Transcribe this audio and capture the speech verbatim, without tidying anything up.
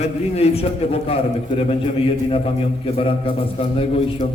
Wędliny i wszelkie pokarmy, które będziemy jedli na pamiątkę Baranka Paschalnego i świąt.